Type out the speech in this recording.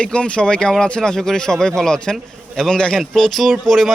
আলাইকুম, সবাই কেমন আছেন? আশা করি সবাই ভালো আছেন। এবং দেখেন প্রচুর পরিমাণ।